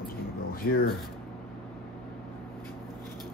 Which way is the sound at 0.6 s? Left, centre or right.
Left.